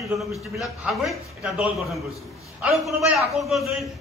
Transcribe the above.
জনগোষ্ঠীবিলাক ভাগ হৈ এটা দল গঠন কৰিছিল। আৰু কোনোবাই আকৌ।